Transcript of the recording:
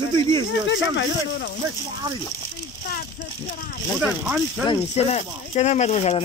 这对地上卖18的。那你现在卖多少钱了？